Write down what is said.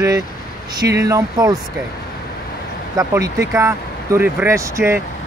Silną Polskę. Dla polityka, który wreszcie